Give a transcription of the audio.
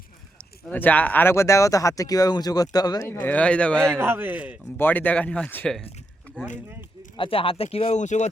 আচ্ছা, আরেকবার দেখাও তো হাতটা কিভাবে উঁচু করতে হবে। এই দেখো, বডি দেখানো হচ্ছে। আচ্ছা, হাতটা কিভাবে উঁচু করতে।